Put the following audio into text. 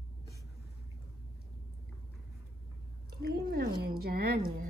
Lagay mo lang yan dyan. Yan.